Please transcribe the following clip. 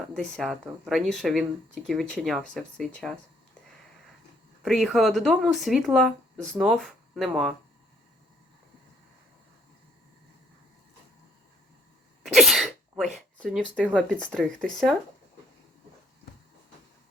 10. Раніше він тільки відчинявся в цей час. Приїхала додому, світла знов нема. Ой, сьогодні встигла підстригтися.